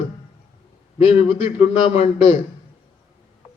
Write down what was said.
మేము ఈ బుద్ధి ఇట్లున్నామంటే.